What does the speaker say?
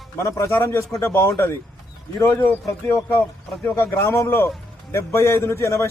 మనం ప్రచారం చేసుకుంటే బాగుంటుంది. ఈరోజు ప్రతి ఒక్క గ్రామంలో 75 నుంచి 80.